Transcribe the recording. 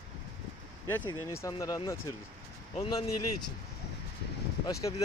Gerçekten insanlara anlatıyoruz. Onların iyiliği için. Başka bir